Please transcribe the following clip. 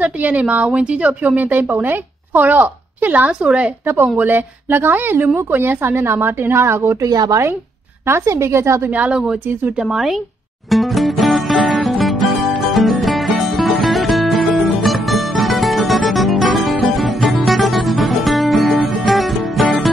11ရက်နေ့မှာ ဝန်ကြီးချုပ်ဖြိုးမင်းသိန်းပုံနဲ့ဖော်တော့ဖြစ်လားဆိုတဲ့ဓာတ်ပုံကိုလည်း ၎င်းရဲ့လူမှုကွန်ရက်စာမျက်နှာမှာတင်ထားတာကိုတွေ့ရပါတယ်။နားဆင်ပေးခဲ့ကြသူများအားလုံးကိုကျေးဇူးတင်ပါတယ်။